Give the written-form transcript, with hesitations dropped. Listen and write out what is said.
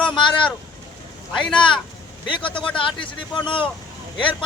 మారారు. అయినా B Kothakota RTC డిపోను ఏర్పాటు.